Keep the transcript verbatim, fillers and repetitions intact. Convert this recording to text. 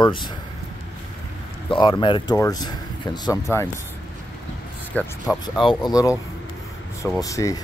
The automatic doors can sometimes sketch pups out a little, so we'll see.